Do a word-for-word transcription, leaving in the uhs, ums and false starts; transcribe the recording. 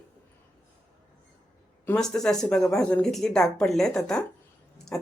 मस्तच असे बघा भाजून घेतली, डाग पडले आहेत आता.